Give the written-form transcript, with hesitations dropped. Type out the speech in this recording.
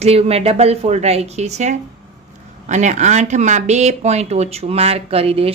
Slew મેં double fold રાખી છે અને 8માં 2 પોઈન્ટ ઓછું માર્ક કરી દઈશું.